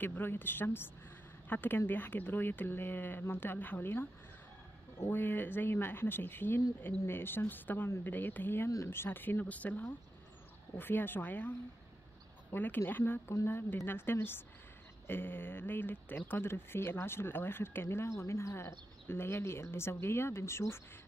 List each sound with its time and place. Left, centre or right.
0.0 s speech: left
5.1 s speech: left
8.6 s speech: left